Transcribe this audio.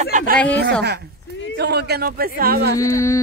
Tres hizo. Como que no pesaba.